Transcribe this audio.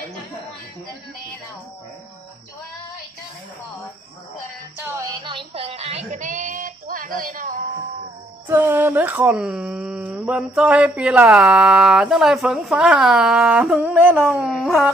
ꞌChớ đới khỏn bươn ꞌchoi ꞌpi lả, ꞌchắng đảy phớng phá hả ꞌmứng ꞌnê ꞌnọng ꞌhặc